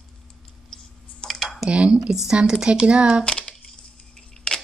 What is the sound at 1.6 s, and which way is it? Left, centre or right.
Speech, right.